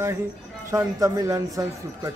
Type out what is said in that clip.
नाही, संत मिलन संसुख।